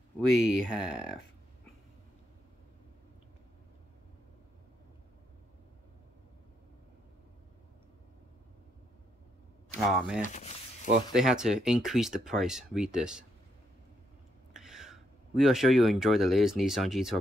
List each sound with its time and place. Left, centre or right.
0.3 s speech: centre
9.8 s speech: centre
10.2 s a sound: left
11.1 s speech: centre
14.5 s speech: centre